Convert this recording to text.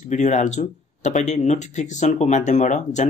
Video हाल्छु, तपाईले नोटिफिकेसनको माध्यमबाट।